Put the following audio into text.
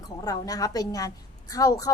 ของเรานะคะ เป็นงานเข้า